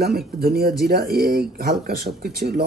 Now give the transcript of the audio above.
একটু ধনিয়া জিরা, এই হালকা সব কিছু।